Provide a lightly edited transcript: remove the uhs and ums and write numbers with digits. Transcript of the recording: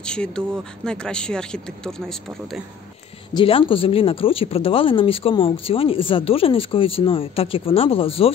Чи до найкращої архітектурної споруди. Ділянку землі на кручі продавали на міському аукціоні за дуже низькою ціною, так як вона була зовсім